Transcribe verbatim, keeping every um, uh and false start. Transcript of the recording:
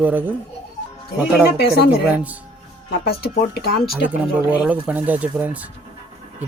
வரைக்கும் பக்கோடா கிடைக்கும் ஃப்ரெண்ட்ஸ். நான் ஃபஸ்ட்டு போட்டு காமிச்சிட்டு அதுக்கு நம்ம ஓரளவுக்கு பிணைஞ்சாச்சு ஃப்ரெண்ட்ஸ்.